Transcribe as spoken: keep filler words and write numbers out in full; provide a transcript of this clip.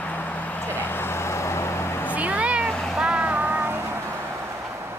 today. See you there. Bye.